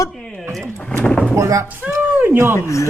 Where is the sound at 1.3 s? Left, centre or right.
Right.